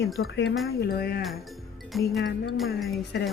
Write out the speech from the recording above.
เห็นตัวเครมาอยู่เลยอ่ะ มีงานมากมายแสดง